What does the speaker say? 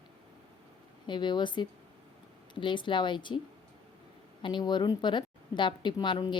हे व्यवस्थित लेस लावायची आणि वरून परत दाबटीप मारून घ्यायची.